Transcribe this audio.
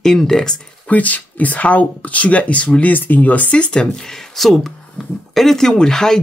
index, which is how sugar is released in your system. So anything with high